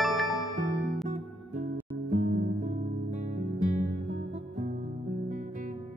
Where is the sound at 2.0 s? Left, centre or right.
Right.